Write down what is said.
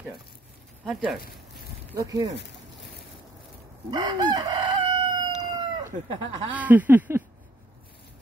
Hunter, look here.